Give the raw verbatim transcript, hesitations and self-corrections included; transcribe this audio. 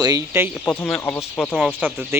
এইটাই প্রথমে অবস্থা, প্রথম অবস্থাতে।